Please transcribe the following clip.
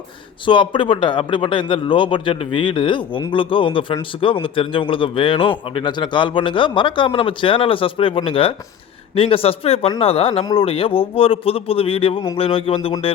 So அப்படிப்பட்ட இந்த low budget வீடு உங்களுக்கோ உங்கள் ஃப்ரெண்ட்ஸுக்கோ உங்கள் தெரிஞ்சவங்களுக்கோ வேணும் அப்படின்னாச்சுன்னா கால் பண்ணுங்கள். மறக்காமல் நம்ம சேனலை சப்ஸ்கிரைப் பண்ணுங்கள். நீங்கள் சப்ஸ்கிரைப் பண்ணாதான் நம்மளுடைய ஒவ்வொரு புது புது வீடியோவும் உங்களை நோக்கி வந்து கொண்டே.